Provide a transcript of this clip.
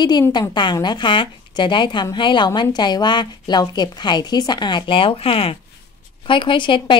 ดินต่างๆนะคะ จะได้ทำให้เรามั่นใจว่าเราเก็บไข่ที่สะอาดแล้วค่ะ ค่อยๆเช็ดไป